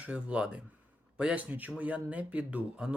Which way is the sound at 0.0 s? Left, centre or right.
Centre.